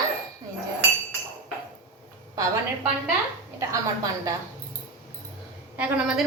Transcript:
এই যে পাবানের পান্ডা, এটা আমার পান্ডা। এখন আমাদের।